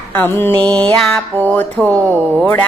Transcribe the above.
અમને આપો થોડા.